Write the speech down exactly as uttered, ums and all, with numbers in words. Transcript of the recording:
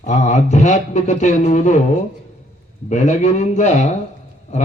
ಆ ಆಧ್ಯಾತ್ಮಿಕತೆ ಎನ್ನುವುದು ಬೆಳಗಿನಿಂದ.